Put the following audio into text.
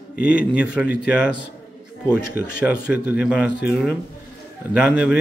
И нефролитиаз в почках. Сейчас все это демонстрируем. В данное время.